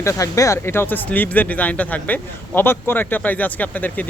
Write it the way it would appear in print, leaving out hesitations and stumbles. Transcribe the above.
থাকবে, আর এটা হচ্ছে স্লিভসের ডিজাইনটা থাকবে। অবাক করা একটা প্রাইসে আজকে আপনাদেরকে।